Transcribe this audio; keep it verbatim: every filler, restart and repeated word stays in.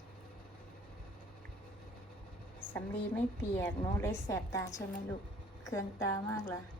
สำลีไม่เปียกหนูเลยแสบตาใช่ไหมลูก เคืองตามากเหรอ?